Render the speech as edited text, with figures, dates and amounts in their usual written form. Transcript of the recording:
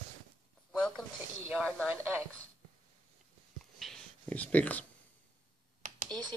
Welcome to ER9X. He speaks. Easy.